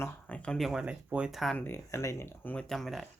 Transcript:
เนาะเขาเรียกว่าอะไรโปรยทานหรืออะไรเนี่ยผมก็จำไม่ได้